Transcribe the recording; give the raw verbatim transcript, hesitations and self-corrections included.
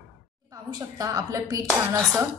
पाहू शकता आपलं पीठ छान असं.